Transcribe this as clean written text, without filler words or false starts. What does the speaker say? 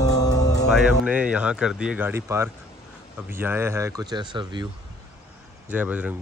भाई हमने यहाँ कर दिए गाड़ी पार्क। अब यहाँ है कुछ ऐसा व्यू। जय बजरंग।